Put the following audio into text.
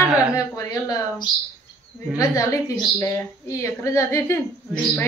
એક વાર રજા લીધી એટલે ઈ એક રજા દીધી ને.